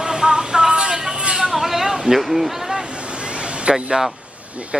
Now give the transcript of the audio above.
Những cành đào, những cành.